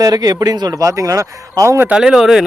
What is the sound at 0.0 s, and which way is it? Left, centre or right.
Speech, right.